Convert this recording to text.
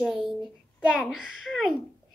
Jane then hide.